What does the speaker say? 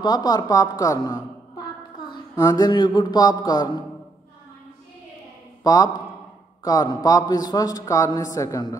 Pop or popcorn? Popcorn. Then you put popcorn. Popcorn. Pop is first, corn is second.